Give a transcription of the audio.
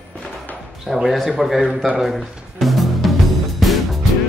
O sea, voy así porque hay un tarro de cristal.